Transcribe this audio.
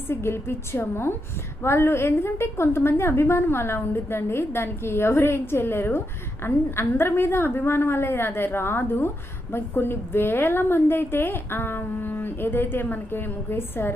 గెలిపించామో వాళ్ళు, ఎందుకంటే కొంతమంది అభిమానం అలా ఉండిద్దండి, దానికి ఎవరు ఏం చేయలేరు. అందరి మీద అభిమానం వల్ల అది రాదు. మరి కొన్ని వేల మంది అయితే ఏదైతే మనకి ముఖేష్ సార్.